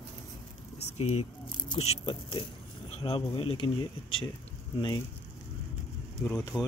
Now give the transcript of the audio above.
इसकी कुछ पत्ते ख़राब हो गए, लेकिन ये अच्छे नई ग्रोथ हो।